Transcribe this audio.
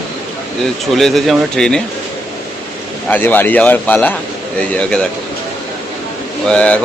চলে এসেছি আমরা ট্রেনে, আজ বাড়ি যাওয়ার পালা। এই যে ওকে দেখো, ও এখন।